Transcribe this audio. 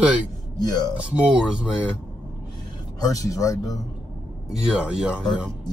Yeah. S'mores, man. Hershey's right though. Yeah.